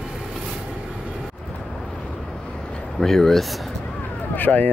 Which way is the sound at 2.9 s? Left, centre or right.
Centre.